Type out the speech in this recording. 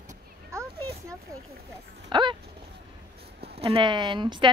I will be a snowflake like this. Okay. And then stand.